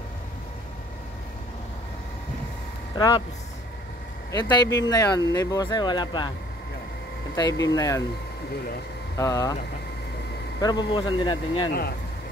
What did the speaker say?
Trops. Yung tie beam na yon, may buhos wala pa. Yung tie beam na yon. Dulo. Oo. Wala pa. Pero bubuhusan din natin yan. Ah.